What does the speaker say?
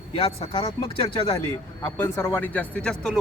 यात सकारात्मक चर्चा झाली. आपण सर्वांनी जास्तीत जास्त लोक.